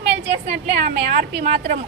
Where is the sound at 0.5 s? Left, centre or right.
Right.